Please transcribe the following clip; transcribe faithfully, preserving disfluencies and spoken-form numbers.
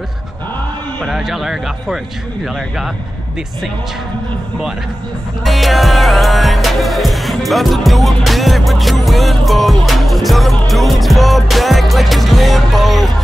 Para já largar forte, já largar decente. Bora. About to do a bit, what you in for? Tell them dudes fall back like it's limbo.